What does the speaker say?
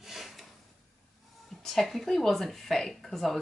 It technically wasn't fake because I was